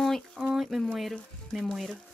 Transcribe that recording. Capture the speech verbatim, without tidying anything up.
Ay, ay, me muero, me muero.